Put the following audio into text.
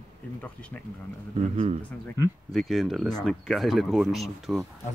Eben doch die Schnecken dran. Also Wicke hinterlässt eine geile Bodenstruktur.